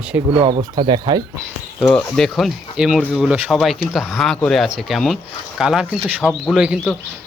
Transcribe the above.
সেগুলো অবস্থা দেখাই। তো দেখুন এই মুরগিগুলো সবাই কিন্তু হাঁ করে আছে, কেমন কালার কিন্তু সবগুলোই কিন্তু।